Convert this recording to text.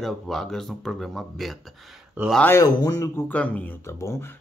Vagas no programa Beta. Lá é o único caminho, tá bom?